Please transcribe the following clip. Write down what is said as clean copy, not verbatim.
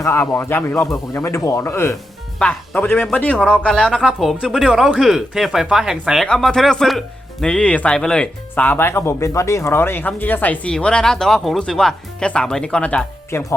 ครับบอกย้ำอีกรอบเผื่อผมยังไม่ได้บอกนะเออไปต่อไปจะเป็น buddy ของเรากันแล้วนะครับผมซึ่ง buddy ของเราคือเทพไฟฟ้าแห่งแสงอามาเทระสึนี่ใส่ไปเลย3ใบครับผมเป็น buddy ของเราเองครับจริงๆจะใส่4ก็ได้นะ แต่ว่าผมรู้สึกว่าแค่3ใบนี้ก็น่าจะเพียงพอ